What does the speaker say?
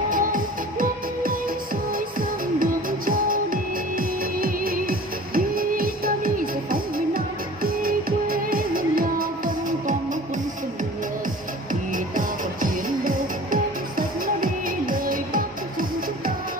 Lấp lánh soi sương đường trao đi. Đi ta đi giải phóng miền Nam, khi quê hương nhà vẫn còn máu quân xâm lược, khi ta còn chiến đấu quét sạch nó đi, lời Bác thúc giục chúng ta.